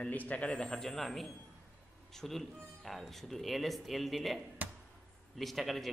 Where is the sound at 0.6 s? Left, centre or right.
Centre.